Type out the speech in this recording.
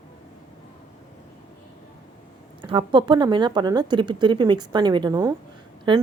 அப்பப்போ நம்ம என்ன பண்ணணும், திருப்பி திருப்பி மிக்ஸ் பண்ணி விடணும். 2.